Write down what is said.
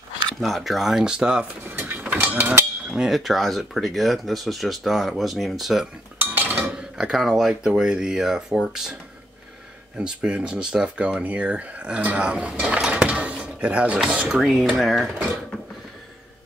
Not drying stuff. I mean, it dries it pretty good. This was just done. It wasn't even sitting. I kind of like the way the forks and spoons and stuff go in here. And it has a screen there.